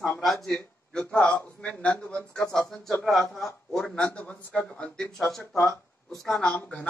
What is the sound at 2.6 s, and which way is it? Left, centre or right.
Speech, centre.